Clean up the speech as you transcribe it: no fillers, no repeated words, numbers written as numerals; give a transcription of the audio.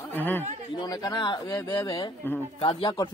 Inaonekana wewe kazi yako.